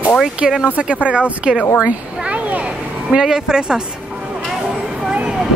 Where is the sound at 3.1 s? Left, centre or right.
Centre.